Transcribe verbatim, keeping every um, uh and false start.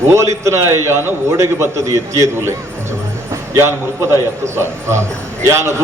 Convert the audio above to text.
ಓಲಿತ್ತನ ಯಾನು ಓಡೆಗೆ ಬತ್ತದ ಎತ್ತಿಯದೂಲೆ ಯಾನ್ ಮುಲ್ಪದ ಎತ್ತ ಸ್ವಾಮಿ. ಹಾ. ಯಾನು.